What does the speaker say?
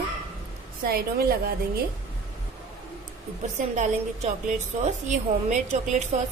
साइडों में लगा देंगे। ऊपर से हम डालेंगे चॉकलेट सॉस। ये homemade chocolate sauce.